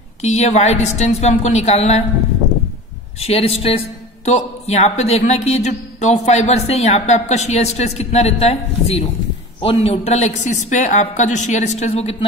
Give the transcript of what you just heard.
कि ये Y distance पे हमको निकालना है शेयर स्ट्रेस। तो यहाँ पे देखना कि ये जो टॉप फाइबर्स है यहाँ पे आपका शेयर स्ट्रेस कितना रहता है, 0, और न्यूट्रल एक्सिस पे आपका जो शेयर स्ट्रेस वो कितना।